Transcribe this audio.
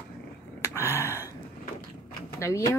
나 위에.